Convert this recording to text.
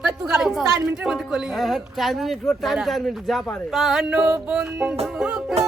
তুই গাড়ি 4 মিনিটের মধ্যে কলি। হ্যাঁ, 4 মিনিট, ওর টাইম 4 মিনিট যা পারে। প্রাণ বন্ধু।